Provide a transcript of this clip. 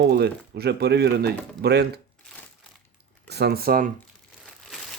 Вже перевірений бренд Sansan.